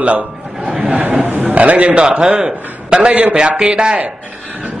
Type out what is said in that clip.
ឡូវអាហ្នឹងយើងតើធ្វើ ប៉ុន្តែយើងប្រាប់គេដែរ។